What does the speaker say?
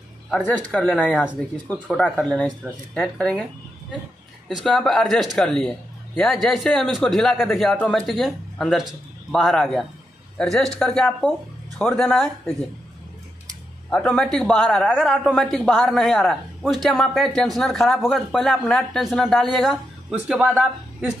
Adjust कर लेना है। यहाँ से देखिए इसको छोटा कर लेना है, इस तरह से टाइट करेंगे, इसको यहाँ पर एडजस्ट कर लिए। यहाँ जैसे हम इसको ढीला कर देखिए ऑटोमेटिक ये अंदर से बाहर आ गया। एडजस्ट करके आपको छोड़ देना है। देखिए ऑटोमेटिक बाहर आ रहा है। अगर ऑटोमेटिक बाहर नहीं आ रहा है उस टाइम आपका ये टेंशनर खराब होगा, तो पहले आप नया टेंशनर डालिएगा, उसके बाद आप इस।